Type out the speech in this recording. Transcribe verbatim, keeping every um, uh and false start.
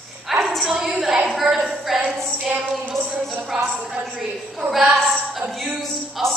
I can tell you that I've heard of friends, family, Muslims across the country harassed, abused,